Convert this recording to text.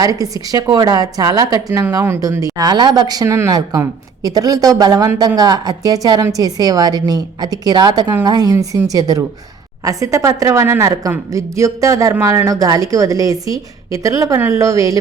వారికి శిక్ష కూడా చాలా కఠినంగా ఉంటుంది. లాలాభక్షణ నరకం. ఇతరులతో బలవంతంగా అత్యాచారం చేసే వారిని అతి కిరాతకంగా హింసించెదరు. అసితపత్రవన నరకం. విద్యుక్త ధర్మాలను గాలికి వదిలేసి ఇతరుల పనుల్లో వేలు